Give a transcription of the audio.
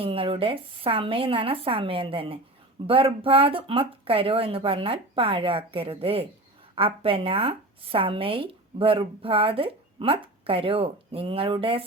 നിങ്ങളുടെ, സമയം എന്ന് പറഞ്ഞാൽ സമയം തന്നെ. ബർബാദ് മത് കരോ എന്ന് പറഞ്ഞാൽ പാഴാക്കരുത്. അപ്പന സമയ് ബർബാദ് മത് കരോ, നിങ്ങളുടെ.